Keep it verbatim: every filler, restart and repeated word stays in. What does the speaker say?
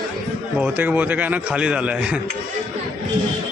बहुतेक बहुतेक आहे ना खाली झालं आहे.